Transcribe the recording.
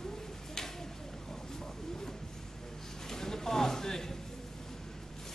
Oh, fuck. In the past, eh?